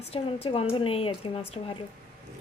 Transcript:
মাছটা মনে হচ্ছে গন্ধ নেই আজকে, মাছটা ভালো।